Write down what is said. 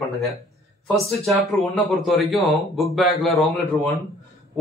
பண்ணுங்க. First chapter 1 பொறுத்த வரைக்கும் புக் பேக்ல ரோம் லெட்டர் 1.